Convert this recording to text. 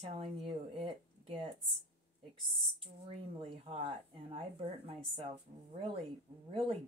Telling you, it gets extremely hot, and I burnt myself really, really